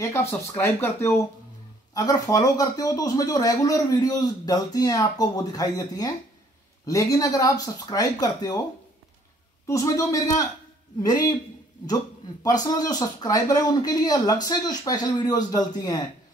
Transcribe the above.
एक आप सब्सक्राइब करते हो, अगर फॉलो करते हो तो उसमें जो रेगुलर वीडियोस डलती हैं आपको वो दिखाई देती हैं, लेकिन अगर आप सब्सक्राइब करते हो तो उसमें जो मेरी जो पर्सनल जो सब्सक्राइबर है उनके लिए अलग से जो स्पेशल वीडियोस डलती हैं।